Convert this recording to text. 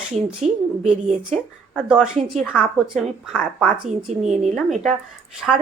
ইঞ্চি বেরিয়েছে। আর 10 ইঞ্চির হাফ হচ্ছে আমি 5 ইঞ্চি নিয়ে নিলাম। এটা সাড়ে